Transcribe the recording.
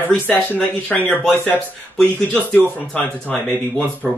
Every session that you train your biceps, but you could just do it from time to time, maybe once per